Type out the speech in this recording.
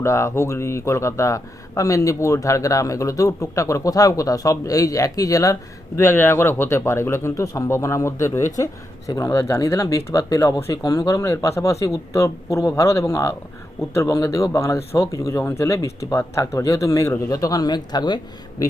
হুগলি, কলকাতা বা মেদিনীপুর, ঝাড়গ্রাম এগুলোতেও টুকটাক করে কোথাও কোথাও সব এই একই জেলার দু এক জায়গা করে হতে পারে। এগুলো কিন্তু সম্ভাবনার মধ্যে রয়েছে, সেগুলো আমাদের জানিয়ে দিলাম। বৃষ্টিপাত পেলে অবশ্যই কম করবেন। এর পাশাপাশি উত্তর পূর্ব ভারত এবং উত্তরবঙ্গের দিকেও বাংলাদেশ সহ কিছু কিছু অঞ্চলে বৃষ্টিপাত থাকতে পারে। যেহেতু মেঘ রয়েছে, যতক্ষণ মেঘ থাকবে।